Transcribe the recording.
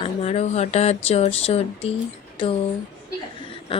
আমারও হঠাৎ জ্বর সর্দি, তো।